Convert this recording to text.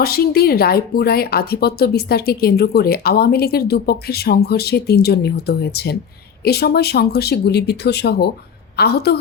নরসিংদীর রায়পুরায় আধিপত্য বিস্তারকে কেন্দ্র করে আওয়ামী লীগের দুপক্ষের সংঘর্ষে ৩ জন নিহত হয়েছেন। এ সময় সংঘর্ষে গুলিবিদ্ধ সহ আহত।